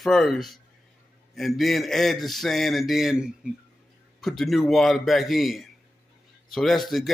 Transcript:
First, and then add the sand and then put the new water back in. So that's the